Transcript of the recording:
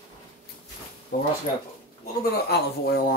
But we're also going to put a little bit of olive oil